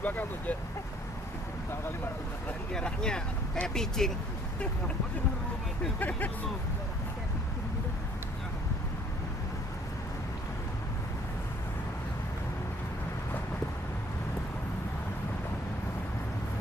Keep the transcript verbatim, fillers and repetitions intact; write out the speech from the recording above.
Belakang tuh, Jack. Jaraknya kayak pitching. Bener lu main kayak begitu lu.